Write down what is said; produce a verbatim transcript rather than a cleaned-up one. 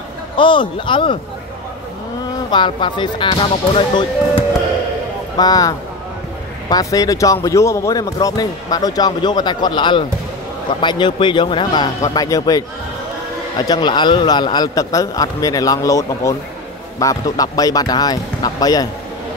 អូយល្អិល បាទ ប៉ាសេស្អាតណាស់បងប្អូនអើយ ដូចបាទប៉ាសេដូចចងពយបងប្អូននេះ មកក្របនេះ បាទ ដូចចងពយ តែគាត់ល្អិល គាត់បែកញើសពេកយើងណា បាទ គាត់បែកញើសពេក អញ្ចឹងល្អិល ល្អិលទឹកទៅអត់មានឯឡង់លោតបងប្អូន។ បាទ បន្ទុកដប់បីបាត់ទៅហើយ ដប់បីហើយ។